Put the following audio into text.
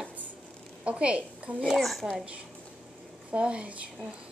Okay, come here, Fudge. Fudge. Ugh.